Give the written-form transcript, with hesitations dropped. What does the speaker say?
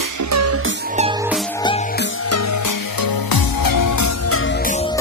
(no speech)